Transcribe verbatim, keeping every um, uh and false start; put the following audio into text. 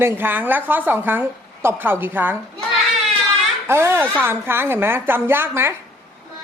หนึ่งครั้งแล้วเคาะสองครั้ง ตบเข่ากี่ครั้ง เออสามครั้งเห็นไหมจำยากไหม